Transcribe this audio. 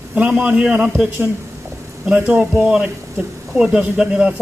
And I'm on here and I'm pitching, and I throw a ball and the cord doesn't get me that far.